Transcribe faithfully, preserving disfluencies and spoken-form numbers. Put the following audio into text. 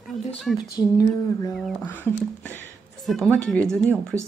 Regardez son petit nœud là. Ça, c'est pas moi qui lui ai donné en plus.